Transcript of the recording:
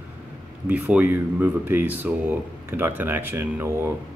Before you move a piece or conduct an action or